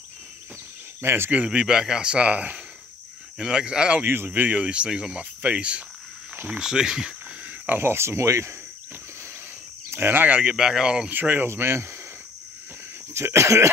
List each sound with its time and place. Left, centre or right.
1.0 s speech: right
1.3 s speech: right
4.0 s speech: right
4.3 s speech: right
6.3 s cricket: right
6.6 s speech: centre
7.4 s a sound: right
7.8 s speech: right
9.8 s speech: right
10.5 s speech: centre
11.1 s speech: right
13.1 s speech: right